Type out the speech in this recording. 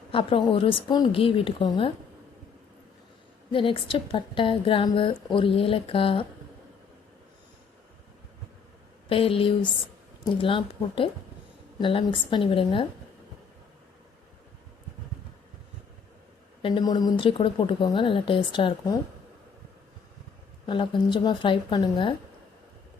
அப்புறம் ஒரு spoon key விட்டுக்கோங்க. இந்த நெக்ஸ்ட்டு பட்டை, கிராம்பு, ஒரு ஏலக்காய், பே லீவ்ஸ் இதெல்லாம் போட்டு நல்லா மிக்ஸ் பண்ணி விடுங்க. 2-3 முந்திரி கூட போட்டுக்கோங்க, நல்லா டேஸ்ட்டாக இருக்கும். நல்லா கொஞ்சமாக ஃப்ரை பண்ணுங்கள்.